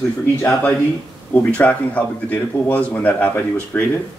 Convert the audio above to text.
For each app ID, we'll be tracking how big the data pool was when that app ID was created.